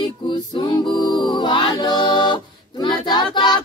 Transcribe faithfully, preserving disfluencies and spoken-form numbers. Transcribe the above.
Kusumbualo tunataka.